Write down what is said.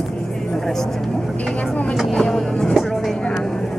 El resto, ¿no? Y en ese momento ya, bueno, no Lo del